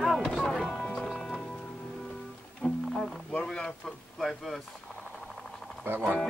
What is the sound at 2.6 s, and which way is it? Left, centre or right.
Music, left.